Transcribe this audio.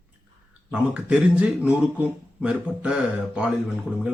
நமக்கு தெரிஞ்சு 100க்கும் மேற்பட்ட பாலியல் வன்கொடுமைகள்.